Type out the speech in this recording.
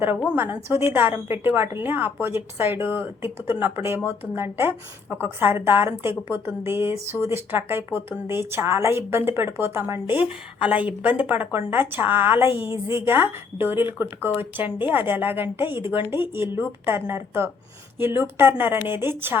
మనం సూది దారం పెట్టి వాటిల్ని ఆపోజిట్ సైడు తిప్పుతున్నప్పుడు ఏమవుతుందంటే ఒక్కొక్కసారి దారం తెగిపోతుంది, సూది స్ట్రక్ అయిపోతుంది, చాలా ఇబ్బంది పడిపోతామండి. అలా ఇబ్బంది పడకుండా చాలా ఈజీగా డోరీలు కుట్టుకోవచ్చండి. అది ఎలాగంటే ఇదిగోండి ఈ లూప్ టర్నర్తో. ఈ లూప్ టర్నర్ అనేది